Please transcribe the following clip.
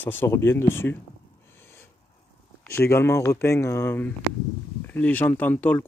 Ça sort bien dessus. J'ai également repeint les jantes en tôle.